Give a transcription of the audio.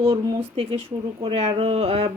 তরমুজ থেকে শুরু করে আরও।